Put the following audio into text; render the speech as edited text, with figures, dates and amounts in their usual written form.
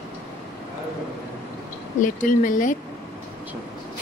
Little millet.